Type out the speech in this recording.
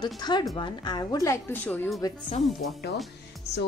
The third one I would like to show you with some water. So